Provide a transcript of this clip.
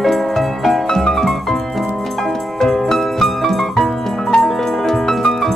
(no speech)